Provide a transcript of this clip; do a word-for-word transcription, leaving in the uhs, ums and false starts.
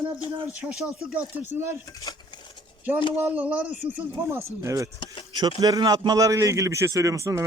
Birer şaşa su getirsinler. Canlı varlıkları susuz koymasınlar. Evet. Çöplerini atmalarıyla ilgili bir şey söylüyor musun Mehmet?